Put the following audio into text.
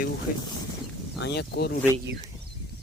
એવું છે, અહીંયા કોરું રહી ગયું.